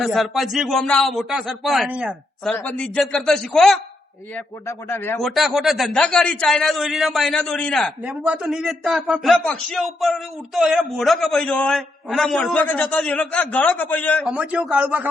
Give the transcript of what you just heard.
સરપંચ ગામના આવા મોટા સરપંચ. તાણી યાર. સરપંચ ની ઇજ્જત કરતા શીખો. એ ખોટા ખોટા વ્યવહાર. ખોટા ખોટા ધંધા કરી ચાઇના દોરીના, બાયના દોરીના. લેબુબા તો નહીં વેચતા પણ. એટલે પક્ષીઓ ઉપર ઉડતો હોય એને બોડો કપાઈ જાય અને માણસો કે જતા હોય એનો ગળો કપાઈ જાય. અમે જેવું કાળુબા.